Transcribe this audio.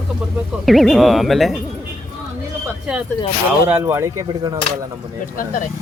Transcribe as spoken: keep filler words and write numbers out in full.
ಬರ್ಬೇಕು. ಹ್ಮ್, ಆಮೇಲೆ ಹ್ಮ್, ನೀನು ಪರಿಚಯ ಆಗ್ತದೆ. ಅವ್ರು ಅಲ್ಲಿ ಒಳಕ್ಕೆ ಬಿಡ್ಕೊಳಲ್ವಲ್ಲ ನಮ್ಮನ್ನ. ಬಿಟ್ಕೊಂತಾರೆ.